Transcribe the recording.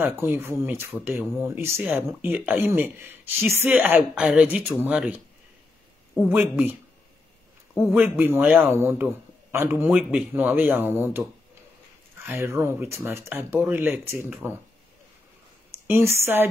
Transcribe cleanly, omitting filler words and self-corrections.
I couldn't even meet for there one. He say she say I ready to marry. Uwegbe. Uwegbe no ya wondo and Umwegbe no ave ya wondo. I run with my, I borrow leg and run. Inside.